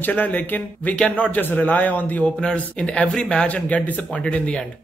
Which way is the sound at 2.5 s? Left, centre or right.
Left.